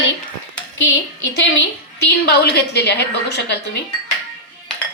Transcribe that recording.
की इथे मी 3 बाऊल घेतलेले आहेत, बघू शकाल तुम्ही.